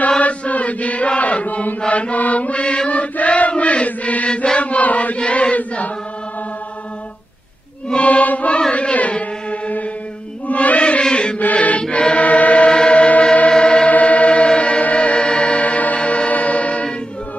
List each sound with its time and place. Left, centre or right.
0.2 s chant: left
8.0 s music: left
8.7 s chant: left
10.5 s music: left
10.8 s chant: left
11.5 s chant: left
11.9 s choir: left
12.6 s chant: left
12.9 s music: left
13.5 s a sound: left
13.8 s music: left
16.0 s music: left
16.3 s music: left